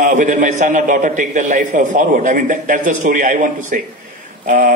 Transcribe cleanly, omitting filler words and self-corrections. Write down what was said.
Whether my son or daughter take their life forward. I mean, that's the story I want to say.